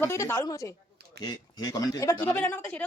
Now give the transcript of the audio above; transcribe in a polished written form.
এটা দারুণ হয়েছে। খেয়ে কমেন্টে এবার কিভাবে রান্না করতে সেটা।